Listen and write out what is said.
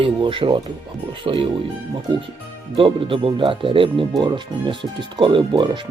Соєвого шроту або соєвої макухи. Добре додати рибне борошно, м'ясокісткове борошно.